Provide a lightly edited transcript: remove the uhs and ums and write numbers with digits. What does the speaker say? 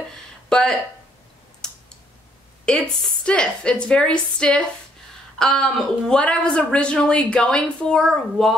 But it's stiff. It's very stiff. What I was originally going for